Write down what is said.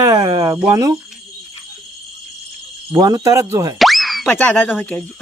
બોનું બોનું તરત જો હે. 50,000 તો હોય કે.